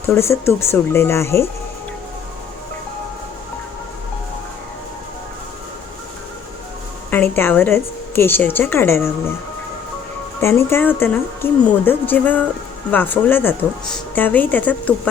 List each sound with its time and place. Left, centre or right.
0.0 s speech: centre
7.1 s speech: centre
10.4 s speech: centre